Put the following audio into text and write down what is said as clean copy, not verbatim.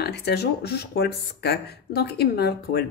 نحتاجو جوج قوالب السكر، donc اما القوالب.